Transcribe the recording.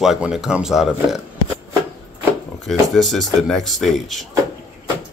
Like when it comes out of that. Okay, this is the next stage.